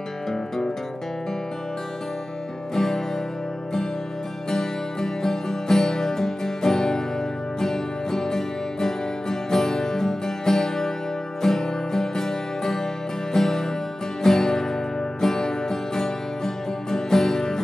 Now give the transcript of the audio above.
(no speech)